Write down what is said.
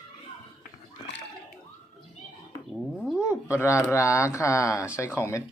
อู้ปลาร้าค่ะ ใช้ของเม็ด